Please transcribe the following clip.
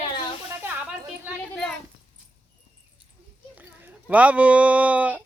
বাবু।